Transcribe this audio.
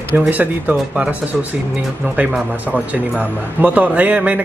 Yung isa dito para sa susi nung kay mama, sa kotse ni mama. Motor, ayan, may